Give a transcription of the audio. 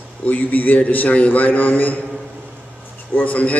Will you be there to shine your light on me? Or if I'm